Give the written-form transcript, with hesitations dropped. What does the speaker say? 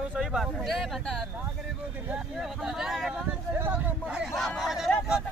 सही बात है।